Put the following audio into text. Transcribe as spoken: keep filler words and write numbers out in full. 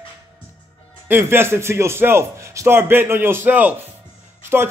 Invest into yourself. Start betting on yourself. Start